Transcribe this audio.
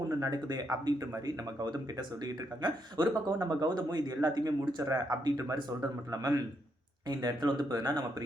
ஒன்று நடக்குது அப்படின்ற மாதிரி நம்ம கௌதம் கிட்ட சொல்லிக்கிட்டு இருக்காங்க. ஒரு பக்கம் நம்ம கௌதமும் இது எல்லாத்தையுமே முடிச்சிடுறேன் அப்படின்ற மாதிரி சொல்றது மட்டும் இல்லாமல் இந்த இடத்துல வந்து பார்த்தீங்கன்னா நம்ம